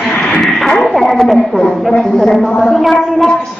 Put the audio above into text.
睇上我哋嘅盤嘅前上面放咗啲家俬咧。